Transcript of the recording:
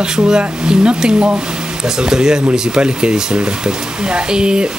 Ayuda y no tengo. ¿Las autoridades municipales qué dicen al respecto? Mira,